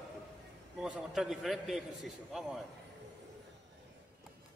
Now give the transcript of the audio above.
Vamos a mostrar diferentes ejercicios. Vamos a ver.